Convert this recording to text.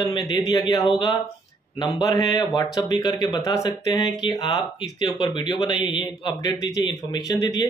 में दे दिया गया होगा, नंबर है, व्हाट्सअप भी करके बता सकते हैं कि आप इसके ऊपर वीडियो बनाइए, ये अपडेट दीजिए, इन्फॉर्मेशन दीजिए।